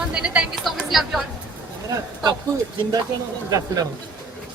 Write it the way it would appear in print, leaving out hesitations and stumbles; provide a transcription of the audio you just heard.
Thank you so much, love you all. Cup ജിന്റോക്കാണോ ജാസ്മിനാണോ?